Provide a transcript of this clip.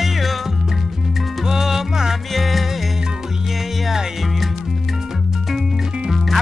Yo, oh, mami, oh yeah.